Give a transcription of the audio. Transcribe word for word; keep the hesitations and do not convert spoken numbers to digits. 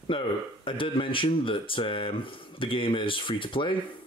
Now, I did mention that um, the game is free to play.